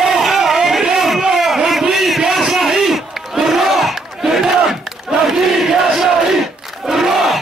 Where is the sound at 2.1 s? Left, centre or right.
Centre.